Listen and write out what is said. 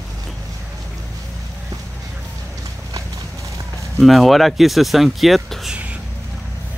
Mejor aquí se están quietos.